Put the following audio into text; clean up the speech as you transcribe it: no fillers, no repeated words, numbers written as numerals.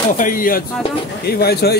哎呀，幾快脆！